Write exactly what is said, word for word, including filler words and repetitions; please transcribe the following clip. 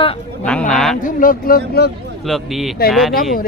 หนังหนา ทึมเลิกเลิกเลิก เลือกดี ได้ หนาดี เลิกน้ำ